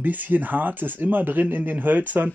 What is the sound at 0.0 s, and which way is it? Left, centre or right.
Speech, right.